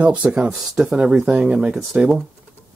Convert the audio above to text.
Helps to kind of stiffen everything and make it stable.